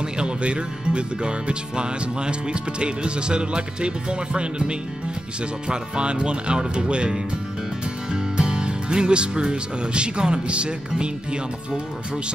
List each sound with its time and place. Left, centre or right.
0.2 s speech: right